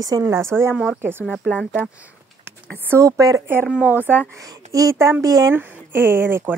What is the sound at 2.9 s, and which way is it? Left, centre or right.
Speech, right.